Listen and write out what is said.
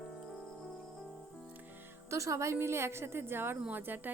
তো সবাই মিলে একসাথে যাওয়ার মজাটা।